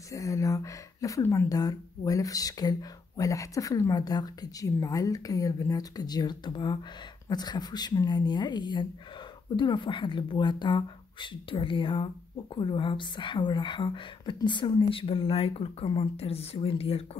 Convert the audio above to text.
غزاله لا في المنظر ولا في الشكل ولا حتى في المذاق، كتجي معلكه يا البنات وكتجي رطبه، ما تخافوش منها نهائيا. وديروها في واحد البواطه وشدوا عليها وكلوها بالصحة والراحة. ما تنسونيش بال like وال commentaire الزوين ديالكم.